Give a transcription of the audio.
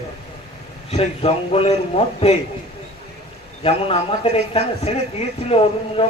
সেই জঙ্গলের মধ্যে যেমন আমাদের এখানে ছেড়ে দিয়েছিল অরুণ।